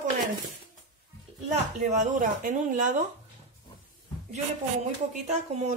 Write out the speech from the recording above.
Poner la levadura en un lado. Yo le pongo muy poquita, como